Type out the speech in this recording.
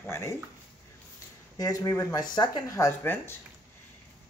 20. Here's me with my second husband.